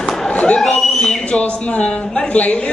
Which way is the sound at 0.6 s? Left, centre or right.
Centre.